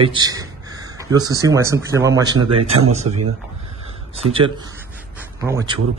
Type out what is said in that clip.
Aici, eu sunt sigur, mai sunt câteva mașini de teamă să vină. Sincer, mamă, ce urât.